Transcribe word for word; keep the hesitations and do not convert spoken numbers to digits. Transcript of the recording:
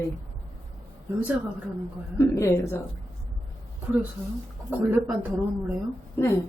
여자가 그러는 거예요? 예, 여자. 그래서요? 그 걸레반 더러운 물에요? 네.